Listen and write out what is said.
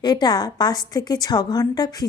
এটা 5 থেকে 6 ঘন্টা।